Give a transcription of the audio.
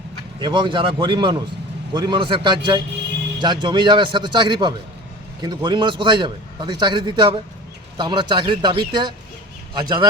এবং যারা গরিব মানুষ, গরিব মানুষের কাজ যায়, যার জমি যাবে সে তো চাকরি পাবে, কিন্তু গরিব মানুষ কোথায় যাবে? তাদের চাকরি দিতে হবে। তা আমরা চাকরির দাবিতে আর যারা।